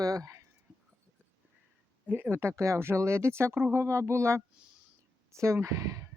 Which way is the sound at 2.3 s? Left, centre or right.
Right.